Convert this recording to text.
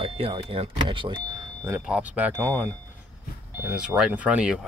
Yeah, I can, actually. And then it pops back on, and it's right in front of you.